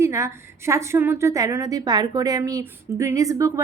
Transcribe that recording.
না সাত সমুদ্র তেরো নদী পার করে আমি গিনেস বুক।